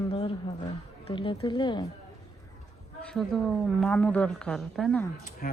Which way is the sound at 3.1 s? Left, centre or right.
Centre.